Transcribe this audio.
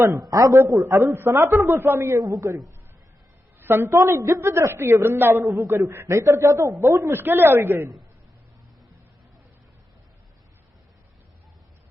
આ ગોકુળ, આ બધું સનાતન ગોસ્વામીએ ઊભું કર્યું. સંતોની દિવ્ય દ્રષ્ટિએ વૃંદાવન ઊભું કર્યું, નહીતર ત્યાં તો બહુ જ મુશ્કેલી આવી ગયેલી.